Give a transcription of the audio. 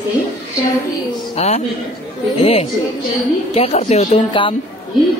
हाँ? ए, क्या करते हो तुम काम?